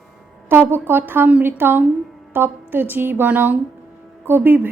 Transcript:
তব কথামৃতং তপ্ত জীবনং কবি।